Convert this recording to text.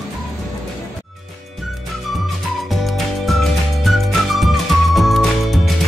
(no speech)